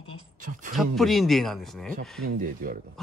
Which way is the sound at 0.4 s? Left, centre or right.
Right.